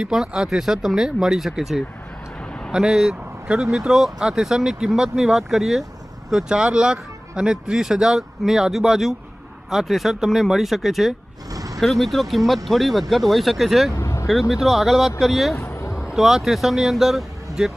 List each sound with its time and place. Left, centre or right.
0.0 s speech: centre
13.9 s vehicle: left
14.5 s speech: centre